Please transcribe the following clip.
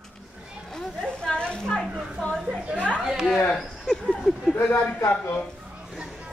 This not a fighting politics, right? Yeah. That's how the cattle.